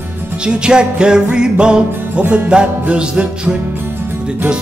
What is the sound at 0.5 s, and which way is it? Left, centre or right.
Music, centre.